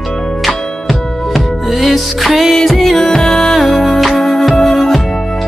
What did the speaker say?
This crazy love.